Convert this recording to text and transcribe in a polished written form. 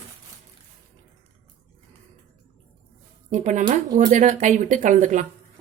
இப்போ நம்ம ஒரு தடவை கை விட்டு கலந்துக்கலாம்.